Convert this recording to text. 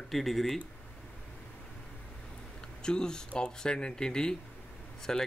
30 degree. Choose offset entity, select.